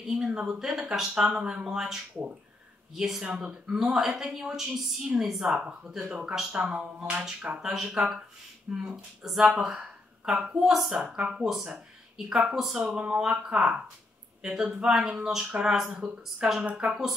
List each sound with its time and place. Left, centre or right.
0.3 s speech: centre